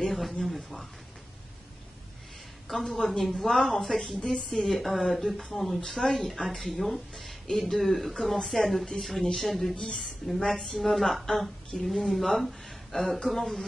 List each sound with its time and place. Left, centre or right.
0.0 s a woman's voice: centre
2.7 s a woman's voice: centre
4.2 s a woman's voice: left
4.5 s a woman's voice: centre